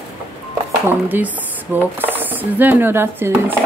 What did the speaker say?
From this box. Is there any other thing?